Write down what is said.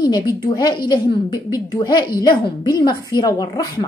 بالدعاء لهم بالمغفرة والرحمة.